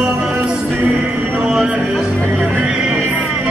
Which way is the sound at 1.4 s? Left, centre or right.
Centre.